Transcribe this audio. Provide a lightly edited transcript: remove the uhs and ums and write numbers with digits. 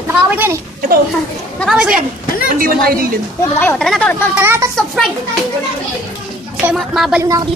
Nakaaway ko yan eh. Ito. Nakaaway ko yan. 1v1 tayo, Jalen. Pwede ba kayo? Tara na, tol. Tol, tara na, tol, subscribe. So, mabaliw na ako dito.